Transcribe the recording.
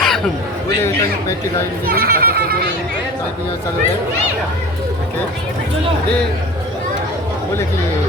Boleh tengok package saya di sini ataupun boleh saya punya saluran. Okey. Jadi boleh klik.